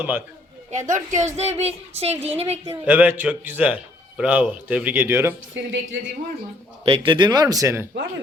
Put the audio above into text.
Almak. Ya dört gözle bir sevdiğini beklemek. Evet, çok güzel. Bravo. Tebrik ediyorum. Senin beklediğin var mı? Beklediğin var mı senin? Var mı?